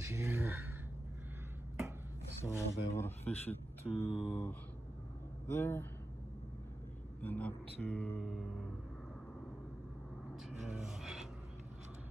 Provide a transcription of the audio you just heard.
Here. So I'll be able to fish it through there, then up to tail.